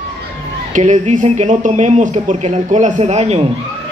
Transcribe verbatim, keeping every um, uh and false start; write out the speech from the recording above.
Que les dicen que no tomemos, que porque el alcohol hace daño.